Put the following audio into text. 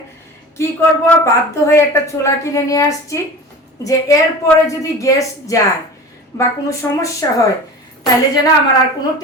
কি করব, বাধ্য হয়ে একটা চুলা কিনে নিয়ে আসছি, যে এরপরে যদি গ্যাস যায় বা কোনো সমস্যা হয় তাহলে যেন আমার আর কোনো।